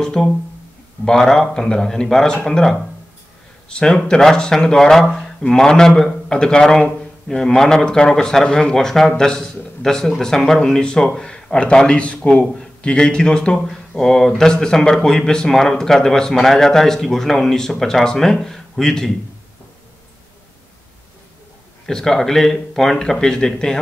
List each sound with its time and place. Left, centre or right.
0.0 s a sound: centre
1.0 s a man's voice: centre
21.8 s a man's voice: centre